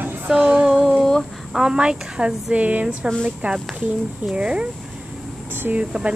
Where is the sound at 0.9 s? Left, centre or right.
Centre.